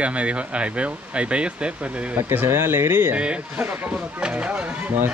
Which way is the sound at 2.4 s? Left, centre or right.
Right.